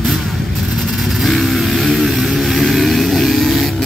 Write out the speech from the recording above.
(no speech)